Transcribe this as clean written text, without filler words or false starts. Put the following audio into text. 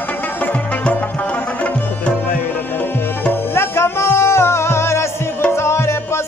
لکه مار اسی گزارے۔